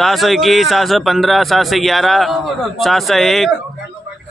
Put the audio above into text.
721, 715, 711, 701।